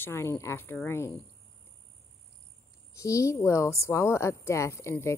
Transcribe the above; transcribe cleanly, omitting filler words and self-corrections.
Shining after rain. He will swallow up death in victory.